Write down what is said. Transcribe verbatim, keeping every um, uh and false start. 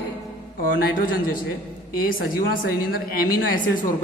Nitrogen જે છે એ સજીવોના શરીરની અંદર એમિનો એસિડ સ્વરૂપે.